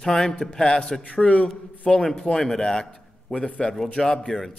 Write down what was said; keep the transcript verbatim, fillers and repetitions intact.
Time to pass a true Full Employment Act with a federal job guarantee.